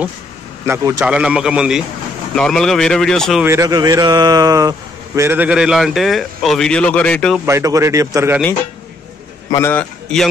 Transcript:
నాకు చాలా నమ్మకం ఉంది. నార్మల్గా వేరే వీడియోస్ వేరే వేరే వేరే దగ్గర ఎలా అంటే ఓ వీడియోలో ఒక రేటు, బయట ఒక రేటు చెప్తారు. కానీ మన ఈ